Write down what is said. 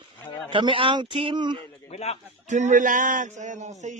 Kami ang team Relax. Team Relax. Ayan, oh, say.